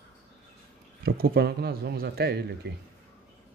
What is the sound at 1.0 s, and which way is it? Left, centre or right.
A man's voice, right.